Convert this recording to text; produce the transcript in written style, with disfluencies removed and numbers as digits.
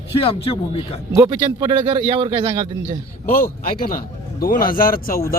ही आमची भूमिका आहे. गोपीचंद पडळकर यावर काय सांगाल त्यांच्या? भाऊ, ऐका ना, 2014.